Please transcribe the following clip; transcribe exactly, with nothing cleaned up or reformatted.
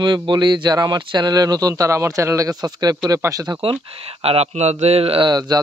বলি, যারা আমার চ্যানেলে নতুন তারা আমার চ্যানেলটাকে সাবস্ক্রাইব করে পাশে থাকুন। আর আপনাদের যা।